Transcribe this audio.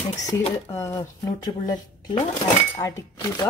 Mixie ന്യൂട്രിബുള്ളറ്റിൽ അടിക്കുക.